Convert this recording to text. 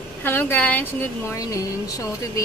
Hello guys, good morning. So today